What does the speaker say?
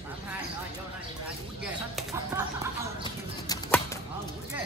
8-2 rồi, vô đây quýnh ghê hết.